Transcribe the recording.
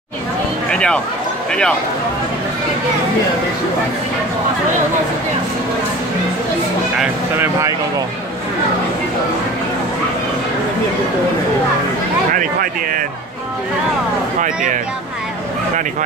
哎呦，哎呦！来，这边拍一个个。那你快点，快点，那你快。